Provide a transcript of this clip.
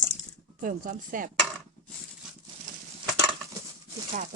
เพิ่มความแซ่บ ที่ขาด